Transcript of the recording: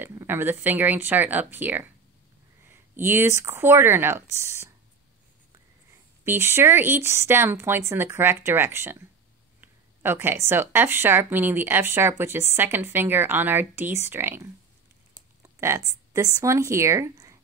Remember the fingering chart up here. Use quarter notes. Be sure each stem points in the correct direction. Okay, so F sharp, meaning the F sharp, which is second finger on our D string. That's this one here.